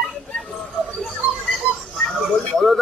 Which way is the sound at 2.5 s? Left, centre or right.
Centre.